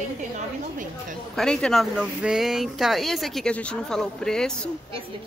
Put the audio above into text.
R$ 49,90. R$ 49,90. E esse aqui que a gente não falou o preço? Esse daqui.